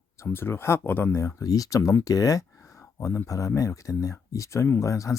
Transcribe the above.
점수를 확 얻었네요. 20점 넘게 얻는 바람에 이렇게 됐네요. 20점이 뭔가 한